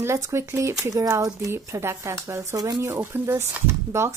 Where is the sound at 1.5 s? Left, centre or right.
Right.